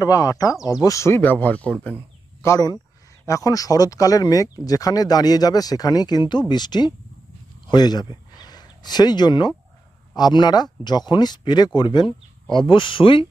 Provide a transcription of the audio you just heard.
বা আঠা অবশ্যই ব্যবহার করবেন, কারণ এখন শরৎকালের মেঘ যেখানে দাঁড়িয়ে যাবে সেখানেই কিন্তু বৃষ্টি হয়ে যাবে। সেই জন্য আপনারা যখনই স্প্রে করবেন অবশ্যই।